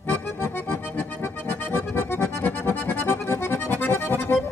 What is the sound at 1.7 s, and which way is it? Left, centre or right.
Accordion, left.